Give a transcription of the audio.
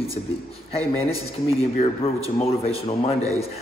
To be. Hey man, this is comedian Beard Brew with your Motivational Mondays.